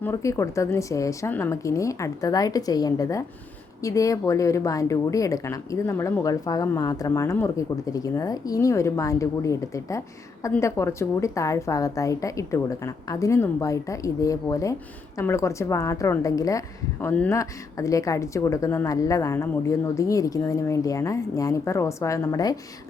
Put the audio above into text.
മുറുക്കി കൊടുത്തതിന് ശേഷം നമുക്കിനി അടുത്തതായിട്ട് ചെയ്യേണ്ടത് ഇതേപോലെ ഒരു ബാൻഡ് കൂടി എടുക്കണം. ഇത് നമ്മൾ മുകൾ ഭാഗം മാത്രമാണ് മുറുക്കി കൊടുത്തിരിക്കുന്നത്. ഇനി ഒരു ബാൻഡ് കൂടി എടുത്തിട്ട് അതിന്റെ കുറച്ചുകൂടി താഴ്ഭാഗത്തായിട്ട് ഇട്ട് കൊടുക്കണം. അതിന് മുമ്പായിട്ട് ഇതേപോലെ നമ്മൾ കുറച്ച് വാട്ടർ ഉണ്ടെങ്കിൽ ഒന്ന് അതിലേക്ക് അടിച്ചു കൊടുക്കുന്നത് നല്ലതാണ്. മുടിയൊന്ന് ഒതുങ്ങിയിരിക്കുന്നതിന് വേണ്ടിയാണ്. ഞാനിപ്പോൾ നമ്മുടെ